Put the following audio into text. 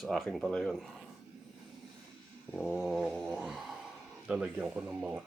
Sa akin pala yun. Yung lalagyan ko ng mga